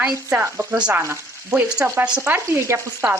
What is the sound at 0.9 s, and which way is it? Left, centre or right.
Stir, right.